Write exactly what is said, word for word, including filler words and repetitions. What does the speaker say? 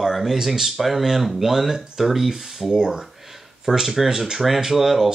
Our Amazing Spider-Man one thirty-four. First appearance of Tarantula. It